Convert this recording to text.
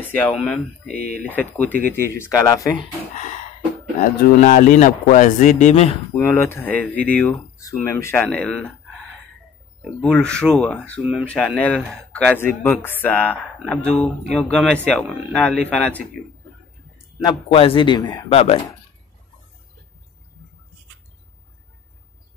Mèsi a ou menm, e lefèt ke w te rete jiska lafen. N a di w n ale, n ap kwaze demen pou yon lòt videyo sou menm chanèl Boul Cho a, sou menm chanèl Kraze Bank sa. N ap di w yon gran mèsi a ou menm. N ale fanatik yo. N ap kwaze demen. Babay.